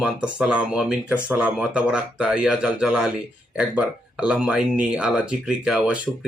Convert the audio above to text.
আনতাস সালাম ওয়া মিনকাস সালাম ওয়া তাবারাকতা ইয়া জাল জালালি একবার, আল্লাহুম্মা ইন্নী আলা যিকরিকা ওয়া শুকরি।